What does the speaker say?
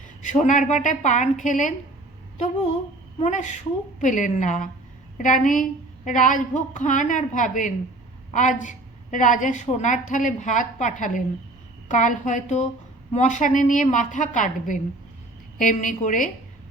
সোনার বাটায় পান খেলেন, তবু মনে সুখ পেলেন না। রানী রাজভোগ খান আর ভাবেন, আজ রাজা সোনার থালে ভাত পাঠালেন, কাল হয়তো মশানে নিয়ে মাথা কাটবেন। এমনি করে।